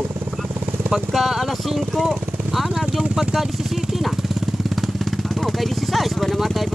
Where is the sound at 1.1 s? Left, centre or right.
Centre.